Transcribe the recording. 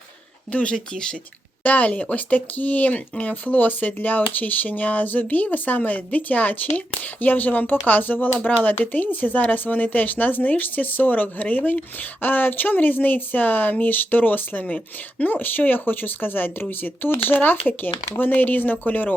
Дуже тішить. Далі, ось такі флоси для очищення зубів, саме дитячі. Я вже вам показувала, брала дитинці, зараз вони теж на знижці 40 гривень. В чому різниця між дорослими? Ну, що я хочу сказати, друзі, тут жирафики, вони різнокольорові.